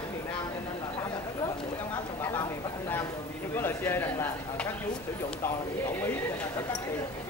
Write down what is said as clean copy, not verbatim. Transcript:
Miền Nam cho nên là rất là gần gũi ấm áp đồng bào ba miền Bắc Trung Nam. Nhưng có lời chê rằng là các chú sử dụng toàn là những gỗ quý cho nên rất đắt tiền.